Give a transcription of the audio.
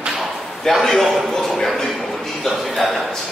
好，良率有很多种良率，我们第一种先来讲。